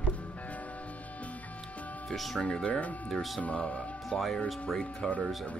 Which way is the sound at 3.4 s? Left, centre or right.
Left.